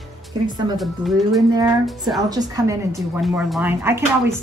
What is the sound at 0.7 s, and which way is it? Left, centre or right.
Speech, centre.